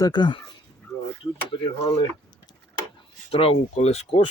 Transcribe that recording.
Така. Да, тут зберігали траву, коли скошували.